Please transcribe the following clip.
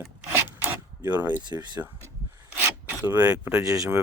Дергається і все. То ви як прежде.